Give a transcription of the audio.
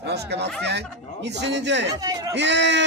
Troszkę mocniej. Nic się nie dzieje.